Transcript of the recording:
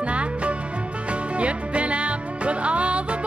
Night. You'd been out with all the